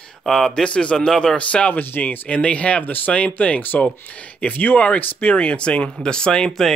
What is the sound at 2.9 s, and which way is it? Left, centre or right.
Speech, left.